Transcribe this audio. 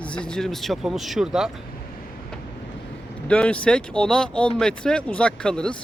Zincirimiz, çapamız şurada. Dönsek ona 10 metre uzak kalırız.